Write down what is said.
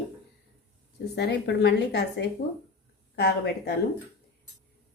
చూసారా, ఇప్పుడు మళ్ళీ కాసేపు కాగబెడతాను.